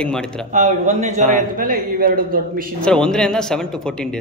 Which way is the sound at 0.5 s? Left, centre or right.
Right.